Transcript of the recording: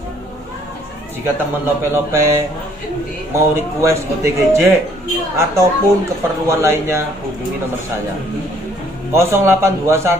Jika teman lope-lope mau request OTGJ ataupun keperluan lainnya, hubungi nomor saya 0821.